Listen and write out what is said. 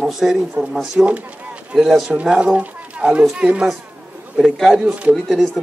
Conocer información relacionado a los temas precarios que ahorita en este